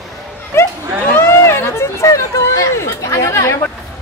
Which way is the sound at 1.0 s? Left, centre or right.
Left.